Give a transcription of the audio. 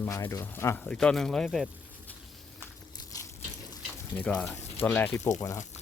ไม้ดูอ่ะอีกต้นหนึ่งร้อยเสร็จ นี่ก็ต้นแรกที่ปลูกไว้นะครับ